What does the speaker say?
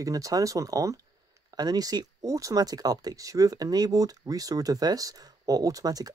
You're going to turn this one on, and then you see automatic updates. You have enabled Restore rootfs or automatic